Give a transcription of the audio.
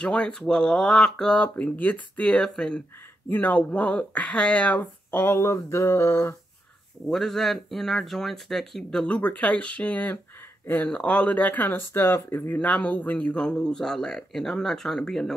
Joints will lock up and get stiff and, you know, won't have all of the, what is that in our joints that keep the lubrication and all of that kind of stuff. If you're not moving, you're going to lose all that. And I'm not trying to be a no.